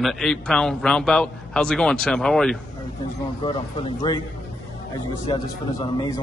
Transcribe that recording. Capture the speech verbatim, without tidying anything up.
In an eight pound round bout. How's it going, champ? How are you? Everything's going good. I'm feeling great. As you can see, I just finished an amazing.